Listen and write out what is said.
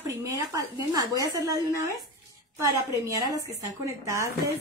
Primera, es más, voy a hacerla de una vez para premiar a las que están conectadas desde.